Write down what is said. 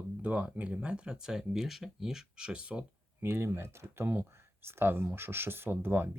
2 мм це більше, ніж 600 мм. Тому ставимо, що 602.